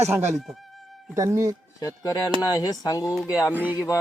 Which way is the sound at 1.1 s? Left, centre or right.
Right.